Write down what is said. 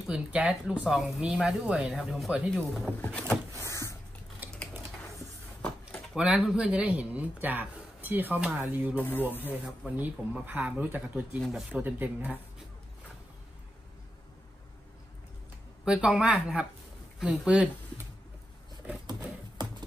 ปืนแก๊สลูกซองมีมาด้วยนะครับเดี๋ยวผมเปิดให้ดู วันนั้นเพื่อนๆจะได้เห็นจากที่เขามารีวิวรวมๆใช่ไหมครับวันนี้ผมมาพามารู้จักกับตัวจริงแบบตัวเต็มๆนะฮะ เปิดกล่องมานะครับหนึ่งปืน